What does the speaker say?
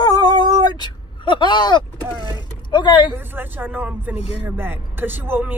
All right. Okay. Just let y'all know I'm finna get her back. Cause she woke me